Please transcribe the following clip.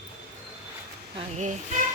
ಹಾಗೆ.